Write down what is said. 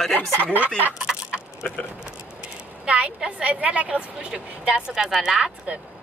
Bei dem Smoothie. Nein, das ist ein sehr leckeres Frühstück. Da ist sogar Salat drin.